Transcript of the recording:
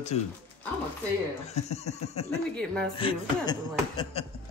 Too. I'ma tell. Let me get my scissors out the way.